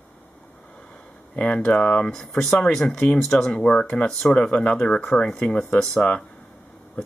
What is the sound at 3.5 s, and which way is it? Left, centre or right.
Speech, left.